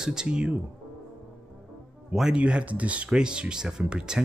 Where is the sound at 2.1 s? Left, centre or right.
Centre.